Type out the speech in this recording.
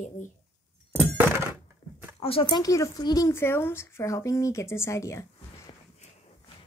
Also, thank you to Fleeting Films for helping me get this idea.